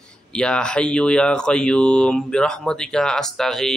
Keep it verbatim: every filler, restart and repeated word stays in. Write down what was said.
ইয়া হাইয়ু ইয়া Qayyum বিরহমাতিকা আস্তাগীথ।